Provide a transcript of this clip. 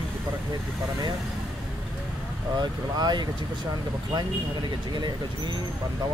Ki para kher ki para mer ki balai ke jingpersan ke baklan hagani ke jingele ke jingi bandawa.